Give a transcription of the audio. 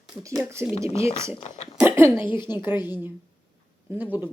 От як це відіб'ється на їхній країні? Не буду.